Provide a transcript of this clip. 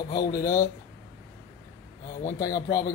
Hold it up. One thing I'm probably